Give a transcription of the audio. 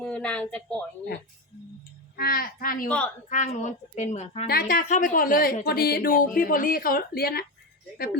มือนางจะเกาะอย่างนี้ ถ้านิ้วข้างนู้นเป็นเหมือนข้าง จ้าจ้าเข้าไปก่อนเลย พอดีดูพี่พอลลี่เขาเลี้ยงอะแป๊บ